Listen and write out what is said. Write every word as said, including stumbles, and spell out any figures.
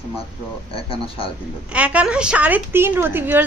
মাত্র এক আনা সাড়ে তিন রতি। এক আনা সাড়ে তিন রতি। ভিউয়ার্স।